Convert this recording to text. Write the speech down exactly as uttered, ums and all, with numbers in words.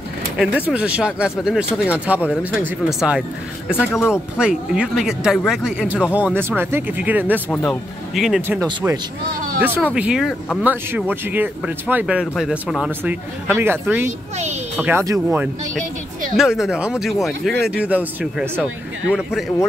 And this one is a shot glass, but then there's something on top of it. Let me see if I can see from the side. It's like a little plate, and you have to make it directly into the hole in this one. I think if you get it in this one, though, you get a Nintendo Switch. Whoa. This one over here, I'm not sure what you get, but it's probably better to play this one, honestly. How many you got? Three? Okay, I'll do one. No, you're gonna do two. No, no, no. I'm gonna do one. You're gonna do those two, Chris. So you wanna put it in one.